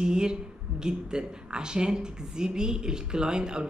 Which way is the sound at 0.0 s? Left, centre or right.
Right.